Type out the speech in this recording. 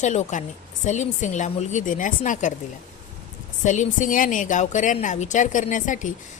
लोकांनी सलीम सिंगला मुलगी देण्यास नकार दिला. सलीम सिंग याने गावकऱ्यांना विचार करण्यासाठी.